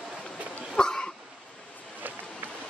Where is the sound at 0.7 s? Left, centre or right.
Left.